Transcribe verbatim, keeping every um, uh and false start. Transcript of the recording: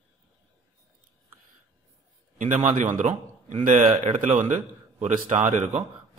இந்த மாதிரி வந்துடும். இந்த இடத்துல வந்து ஒரு ஸ்டார் இருக்கும்.